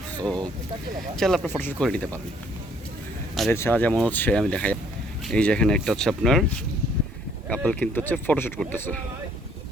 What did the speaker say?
So চাইলে আপনি photoshoot করে নিতে পারেন। আর এছাড়া যেমন হচ্ছে আমি দেখাই, এই যে এখানে একটা হচ্ছে আপনার কাপল কিন্তু হচ্ছে ফটোশুট করতেছে।